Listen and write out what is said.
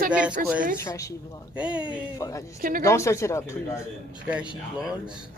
Vasquez. Trashy vlog. Hey. Fuck, I just Kindergarten. Don't search it up, please. Trashy vlogs.